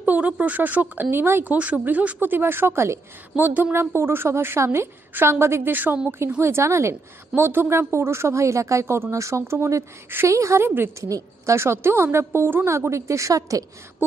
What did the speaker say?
পৌর প্রশাসক নিমাই ঘোষ বৃহস্পতিবার সকালে মধ্যমগ্রাম পৌরসভার সামনে সাংবাদিকদের সম্মুখীন হয়ে জানালেন, মধ্যমগ্রাম পৌরসভা এলাকায় করোনা সংক্রমণের সেই হারে বৃদ্ধি নেই, তা সত্ত্বেও আমরা পৌর নাগরিকদের স্বার্থে।